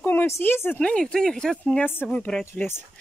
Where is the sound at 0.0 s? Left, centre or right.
Left.